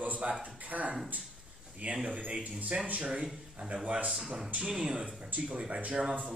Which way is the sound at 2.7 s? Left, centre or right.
Right.